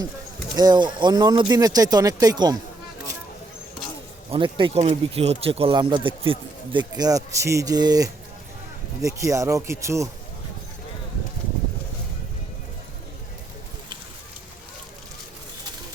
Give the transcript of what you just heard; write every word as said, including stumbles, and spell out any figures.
অন্য অন্য দিনের চাইতে অনেকটাই কম, অনেকটাই কমে বিক্রি হচ্ছে কলা। আমরা দেখতে দেখাচ্ছি যে দেখি আরও কিছু।